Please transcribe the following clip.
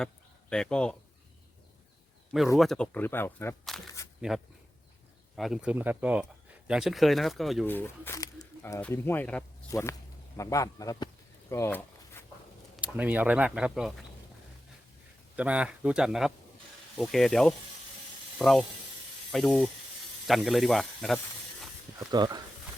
แต่ก็ ไม่รู้ว่าจะตกหรือเปล่านะครับ นี่ครับ ฟ้าครึ้มๆนะครับ ก็อย่างเช่นเคยนะครับ ก็อยู่ ริมห้วยนะครับ สวนหลังบ้านนะครับ ก็ ไม่มีอะไรมากนะครับ ก็ จะมาดูจันทร์นะครับ โอเค เดี๋ยว เรา ไปดู จันทร์กันเลยดีกว่านะครับ ครับก็